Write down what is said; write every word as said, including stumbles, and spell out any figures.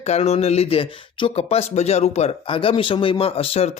કારણોને લીધે જો કપાસ બજાર ઉપર આગામી સમયમાં અસર.